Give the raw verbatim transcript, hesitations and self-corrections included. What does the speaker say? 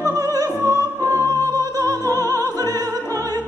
Высоко да взлетай.